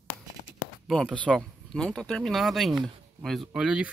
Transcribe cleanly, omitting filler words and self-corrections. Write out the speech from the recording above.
Bom, pessoal, não tá terminado ainda, mas olha a diferença.